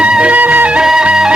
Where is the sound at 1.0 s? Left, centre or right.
Right.